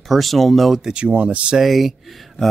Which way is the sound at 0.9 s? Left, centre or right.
Right.